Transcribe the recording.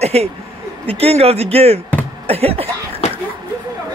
The king of the game.